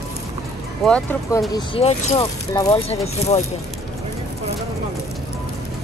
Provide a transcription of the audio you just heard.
4,18 la bolsa de cebolla.